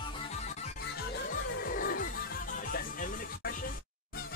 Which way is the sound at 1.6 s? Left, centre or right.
Left.